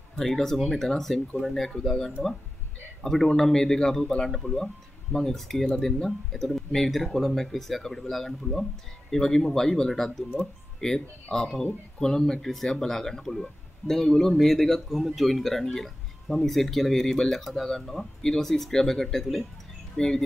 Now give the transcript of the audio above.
හරි, ඊට පස්සේ මම මෙතන සෙමිකෝලන් එකක් යොදා ගන්නවා. අපිට ඕන නම් මේ දෙක ආපහු බලන්න පුළුවන්. මං x කියලා දෙන්න. එතකොට මේ විදිහට කොලම් මැට්‍රික්ස් එකක් අපිට බලා ගන්න පුළුවන්. ඒ වගේම y වලටත් දුන්නොත් ඒත් ආපහු කොලම් මැට්‍රික්ස් එකක් බලා ගන්න පුළුවන්. දැන් අපි බලමු මේ දෙකත් කොහොමද ජොයින් කරන්නේ කියලා. මම z කියලා වේරියබල් එකක් හදා ගන්නවා. ඊට පස්සේ ස්ක්වයර් බ්‍රැකට් ඇතුලේ මේ විදිහට.